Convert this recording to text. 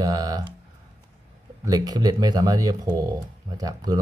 เหล็ก cliplet ไม่สามารถที่จะโผล่มาจากพื้น